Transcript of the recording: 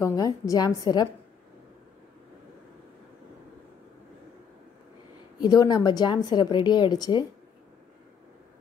Jam syrup. இதோ நம்ம jam syrup ready ஆகிடுச்சு.